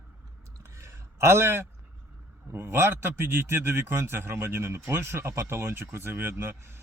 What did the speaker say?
Але варто підійти до віконця громадянину Польщі, а по талончику це видно.